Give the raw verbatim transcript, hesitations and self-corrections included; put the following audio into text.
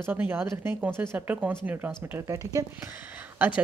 तो आपने याद रखना है कौन सा रिसेप्टर कौन से न्यूरोट्रांसमीटर का है, ठीक है। अच्छा।